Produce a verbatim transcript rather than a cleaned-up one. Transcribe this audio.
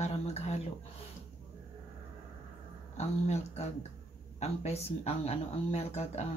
Para maghalo ang milk kag ang face, ang ano, ang milk kag ang.